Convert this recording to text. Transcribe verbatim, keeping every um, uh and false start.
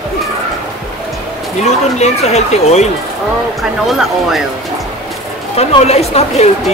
Niluto nila yun sa healthy oil. Oh, canola oil. Canola is not healthy.